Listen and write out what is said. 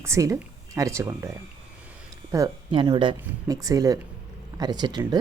മിക്സിയിൽ അരച്ച് കൊണ്ടുവരാം. അപ്പോൾ ഞാനിവിടെ മിക്സിയിൽ അരച്ചിട്ടുണ്ട്.